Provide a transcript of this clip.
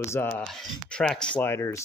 Track sliders.